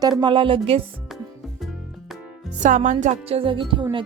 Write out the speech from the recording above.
तर मला लगेच सामान जागच्या जागी ठेवण्याची.